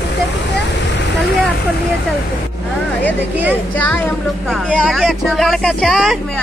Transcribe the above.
चलिए आपको लिए चलते हैं। हाँ, ये देखिए चाय हम लोग का, देखिए आ गया कुल्हड़ का चाय।